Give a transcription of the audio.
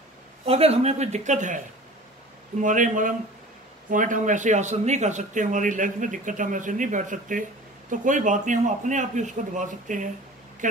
अगर हमें कोई दिक्कत है, हमारे मरम पॉइंट हम ऐसे आसन नहीं कर सकते, हमारी लेग्स में दिक्कत है, हम ऐसे नहीं बैठ सकते, तो कोई बात नहीं, हम अपने आप ही उसको दबा सकते हैं।